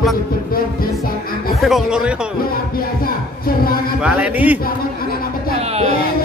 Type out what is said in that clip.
Wong loro. Luar biasa serangan. Baleni. Anak-anak pecah.